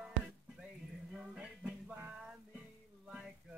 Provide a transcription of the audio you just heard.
Baby, fly me like a